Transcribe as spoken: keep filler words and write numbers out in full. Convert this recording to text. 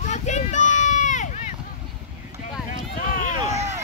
Go defense!